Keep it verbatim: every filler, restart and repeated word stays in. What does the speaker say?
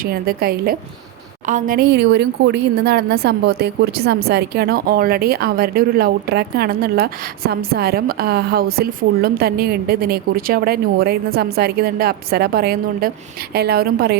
ചെയ്യണത് കയ്യിൽ. അങ്ങനെ ഇരുവരും കൂടി ഇന്ന് നടന്ന സംഭവത്തെക്കുറിച്ച് സംസാരിക്കുകയാണ്. ഓൾറെഡി അവരുടെ ഒരു ലവ് ട്രാക്ക് ആണെന്നുള്ള സംസാരം ഹൗസിൽ ഫുള്ളും തന്നെയുണ്ട്. ഇതിനെക്കുറിച്ച് അവിടെ നൂറ ഇരുന്ന് സംസാരിക്കുന്നുണ്ട്, അപ്സര പറയുന്നുണ്ട്, എല്ലാവരും പറയുന്നുണ്ട്.